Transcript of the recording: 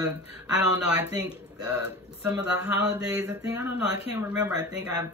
I don't know. I think some of the holidays, I think, I don't know. I can't remember. I think I